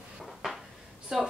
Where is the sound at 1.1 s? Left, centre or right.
Centre.